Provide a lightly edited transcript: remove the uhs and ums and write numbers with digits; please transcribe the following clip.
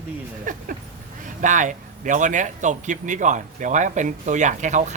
ดีเลย ได้ เดี๋ยววันนี้จบคลิปนี้ก่อน เดี๋ยวให้เป็นตัวอย่างแค่ค